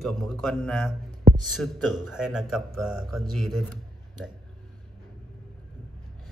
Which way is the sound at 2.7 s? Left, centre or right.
Right.